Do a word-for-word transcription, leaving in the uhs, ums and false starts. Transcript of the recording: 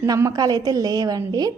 నమ్మకాలు అయితే లేవండి.